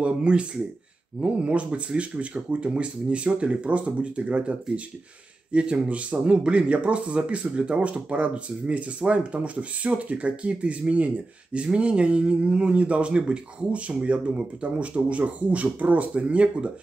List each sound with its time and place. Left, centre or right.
0.0 s speech: right